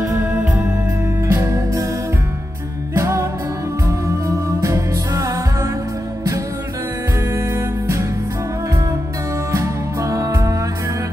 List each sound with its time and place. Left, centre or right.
0.0 s music: right
1.3 s music: right
3.0 s music: right
4.6 s music: right
9.5 s music: right